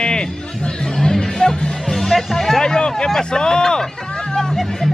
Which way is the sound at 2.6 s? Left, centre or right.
Left.